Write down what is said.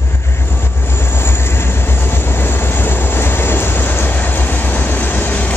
(no speech)